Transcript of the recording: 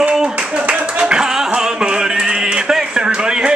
Comedy. Thanks, everybody. Hey.